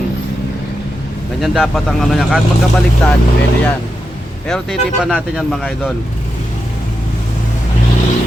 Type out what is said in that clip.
Ganyan dapat ang ano niya. Kahit magkabaliktad, pwede yan. Pero titipan natin yan mga idol.